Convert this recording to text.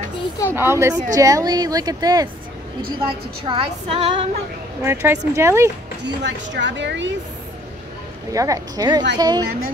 All this jelly. Look at this. Would you like to try some? You want to try some jelly? Do you like strawberries? Oh, you all got carrot cake. Lemon?